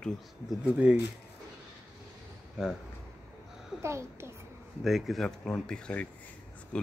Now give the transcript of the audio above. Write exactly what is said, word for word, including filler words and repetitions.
दूध पिएगी? हाँ, दही के साथ। दही के साथ परांठी खाएगी। स्कूल।